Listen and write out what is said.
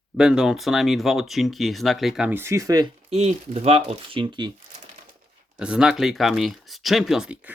Będą co najmniej dwa odcinki z naklejkami z FIFA i dwa odcinki z naklejkami z Champions League.